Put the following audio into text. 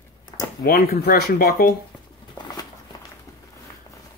One compression buckle.